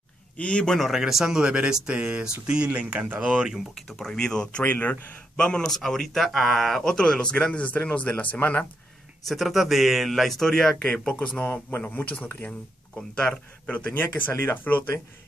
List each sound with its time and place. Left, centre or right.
0.4 s speech: left
0.7 s speech: centre
0.9 s speech: centre
3.7 s speech: centre
4.6 s speech: left
5.3 s speech: centre
9.3 s speech: centre
10.9 s speech: left
12.4 s speech: centre
13.7 s speech: left